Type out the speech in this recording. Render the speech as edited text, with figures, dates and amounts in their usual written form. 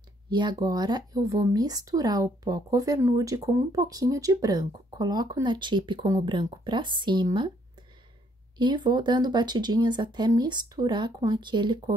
E agora, eu vou misturar o pó Cover Nude com um pouquinho de branco. Coloco na tip com o branco pra cima e vou dando batidinhas até misturar com aquele